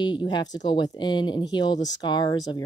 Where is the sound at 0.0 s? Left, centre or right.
Centre.